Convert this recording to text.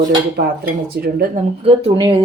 ഒരു പാത്രം വെച്ചിട്ടുണ്ട്. നമുക്ക് തുണി.